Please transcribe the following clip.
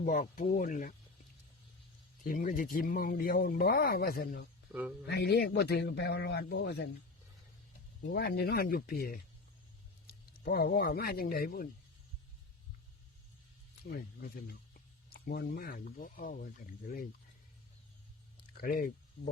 บอกปู่นั่นล่ะ ถิ่มก็สิถิ่มหม่องเดียวนั่นบ่ ว่าซั่นเนาะ ให้เลขบ่ถืกไปเอาหลอดบ่ ว่าซั่น เมื่อวานนี่นอนอยู่เปล พ่อว่ามาจังใดบุญ โอ้ย ว่าซั่นเนาะ ม่วนมาอยู่บ่ ว่าซั่น ก็เลย